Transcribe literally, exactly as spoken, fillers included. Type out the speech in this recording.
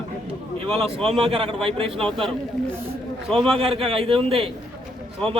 ఇవాళ సోమా గారు అక్కడ వైబ్రేషన్ అవుతారు. సోమా గారికి ఇది ఉంది. సోమా.